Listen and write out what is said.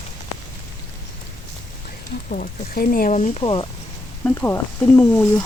มาพ้อก็ไคแน่ว่ามันพ้อเป็นหมู่อยู่